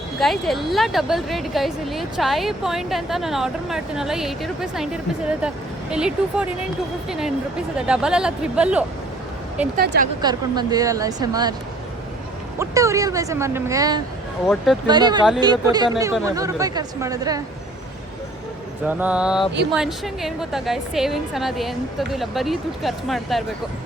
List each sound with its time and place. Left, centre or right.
0.2 s a woman's voice: centre
5.9 s a woman's voice: centre
9.7 s speech: right
10.2 s speech: centre
12.5 s speech: centre
14.4 s a woman's voice: centre
14.8 s speech: centre
18.9 s a woman's voice: centre